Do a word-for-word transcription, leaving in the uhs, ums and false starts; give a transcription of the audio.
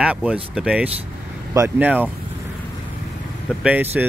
That was the base, but no, the base is.